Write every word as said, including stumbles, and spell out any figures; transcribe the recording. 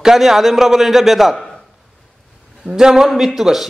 হক্কানি আলেমরা বলেন এটা বেদাত। যেমন মৃত্যুবার্ষিকী।